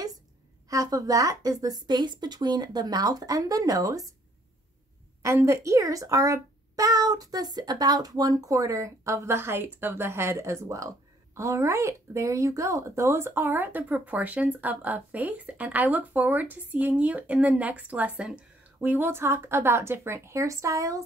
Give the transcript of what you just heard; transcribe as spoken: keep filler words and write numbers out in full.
Half of that is the space between the mouth and the nose. And the ears are about this, about one quarter of the height of the head as well. All right, there you go. Those are the proportions of a face, and I look forward to seeing you in the next lesson. We will talk about different hairstyles.